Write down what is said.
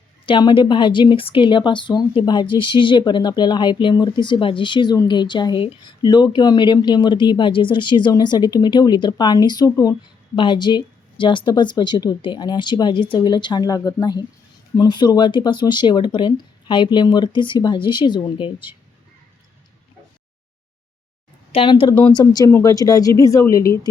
त्यामध्ये भाजी मिक्स केल्यापासून ती भाजी शिजेपर्यंत आपल्याला हाय फ्लेमवरतीच ही भाजी शिजवून घ्यायची आहे. लो किंवा मीडियम फ्लेमवरती ही भाजी जर शिजवण्यासाठी तुम्ही ठेवली तर पाणी सुटून भाजी जास्त पचपचीत होते आणि अशी भाजी चवीला छान लागत नाही. म्हणून सुरुवातीपासून शेवटपर्यंत हाय फ्लेमवरतीच ही भाजी शिजवून घ्यायची. त्यानंतर 2 चमचे मुगाची डाळ जी भिजवलेली ती.